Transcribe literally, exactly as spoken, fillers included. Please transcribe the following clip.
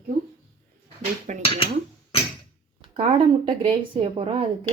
Beat பண்ணிக்கலாம். காடை முட்டை கிரேவி செய்ய போகிறோம். அதுக்கு.